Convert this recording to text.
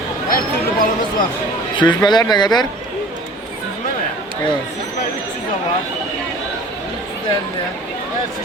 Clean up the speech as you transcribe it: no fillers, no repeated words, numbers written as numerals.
Her türlü balımız var. Süzmeler ne kadar? Süzme mi? Evet. Süzme 300'e var. 350. Her.